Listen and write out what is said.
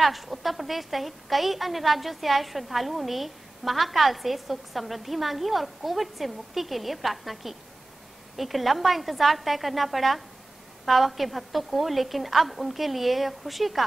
महाराष्ट्र, उत्तर प्रदेश सहित कई अन्य राज्यों से आए श्रद्धालुओं ने महाकाल से सुख समृद्धि मांगी और कोविड से मुक्ति के लिए प्रार्थना की। एक लंबा इंतजार तय करना पड़ा बाबा के भक्तों को, लेकिन अब उनके लिए खुशी का।